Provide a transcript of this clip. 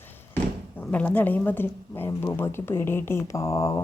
വെള്ളം തെളിയുമ്പോഴത്തേനും ബോബോയ്ക്ക് പേടിയായിട്ട് പാവം.